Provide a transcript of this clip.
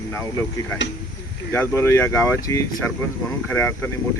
नावलौकिक आहे. त्याचबरोबर या गावाची सरपंच म्हणून खऱ्या अर्थाने मोठी.